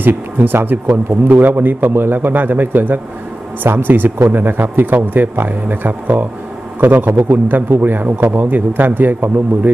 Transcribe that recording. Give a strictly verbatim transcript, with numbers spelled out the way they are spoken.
สิบถึงสามสิบ คน ผมดูแล้ววันนี้ประเมินแล้วก็น่าจะไม่เกินสัก สามถึงสี่สิบ คนนะครับ ที่เข้ากรุงเทพไปนะครับ ก็ก็ต้องขอบพระคุณท่านผู้บริหารองค์กรปกครองท้องถิ่นทุกท่านที่ให้ความร่วมมือด้วย